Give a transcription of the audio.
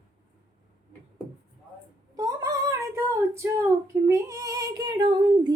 তোমার দু চোখ মেঘ রং।